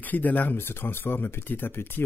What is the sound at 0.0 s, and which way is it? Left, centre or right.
Speech, left.